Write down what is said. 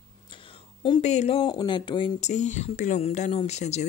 UMpilo una-20. UMpilo ngumntana omhle nje.